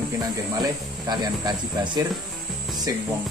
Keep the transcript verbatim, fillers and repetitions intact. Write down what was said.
Pinanggih malih kaliyan Kaji Basir sing wong.